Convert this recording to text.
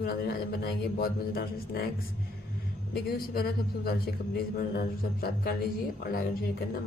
आज हम बनाएंगे बहुत मज़ेदार से स्नैक्स, लेकिन उससे पहले सबसे गुजारिश है कि प्लीज़ मेरे चैनल को सब्सक्राइब कर लीजिए और like and share करना।